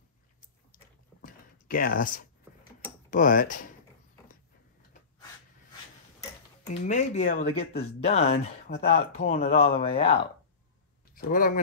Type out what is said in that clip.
Gas, but we may be able to get this done without pulling it all the way out. So what I'm going